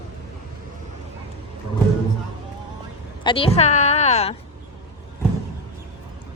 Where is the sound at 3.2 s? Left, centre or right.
Centre.